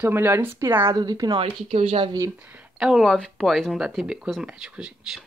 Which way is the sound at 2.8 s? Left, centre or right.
Centre.